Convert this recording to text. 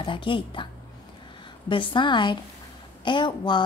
바닥에 있다. Beside, it was.